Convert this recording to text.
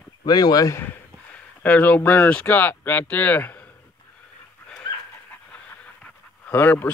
But anyway, there's old Brenner Scott right there. 100%